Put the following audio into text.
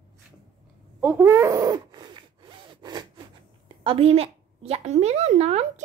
अभी मैं या, मेरा नाम।